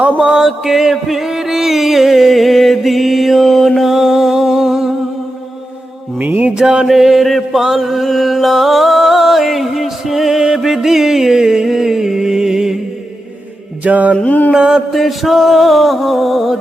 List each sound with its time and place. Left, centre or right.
0.2 s music: centre
6.1 s music: right
6.6 s mantra: right
6.8 s music: centre
13.8 s mantra: right
14.5 s mantra: centre
14.9 s music: centre